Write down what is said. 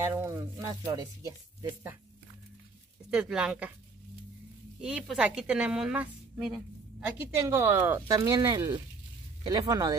Unas florecillas de esta. Esta es blanca. Y pues aquí tenemos más, miren. Aquí tengo también el teléfono de